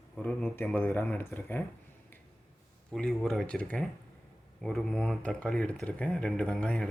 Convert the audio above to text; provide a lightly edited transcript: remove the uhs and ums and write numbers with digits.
ஒரு 150 கிராம் எடுத்திருக்கேன். புளி ஊற வச்சுருக்கேன். ஒரு 3 தக்காளி எடுத்திருக்கேன். 2 வெங்காயம்.